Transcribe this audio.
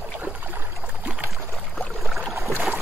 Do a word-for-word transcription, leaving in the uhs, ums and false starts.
(no speech)